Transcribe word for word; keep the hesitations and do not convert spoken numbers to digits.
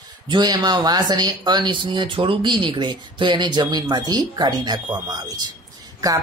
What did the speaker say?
જો એમાં વાંસ અને અનિચ્છનીય છોડ ઉગી નીકળે તો એને જમીનમાંથી કાઢી નાખવામાં આવે છે.